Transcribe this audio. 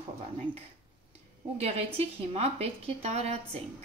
Անենք։ Ու գեղեցիկ հիմա պետք է տարածենք։